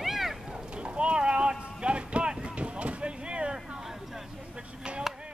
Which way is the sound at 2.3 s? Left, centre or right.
Right.